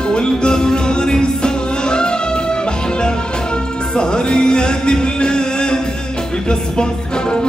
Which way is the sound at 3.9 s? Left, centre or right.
Left.